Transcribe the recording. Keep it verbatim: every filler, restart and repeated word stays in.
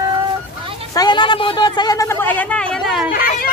Saya na nabudot, saya na nabudot. Ayan na, ayan na.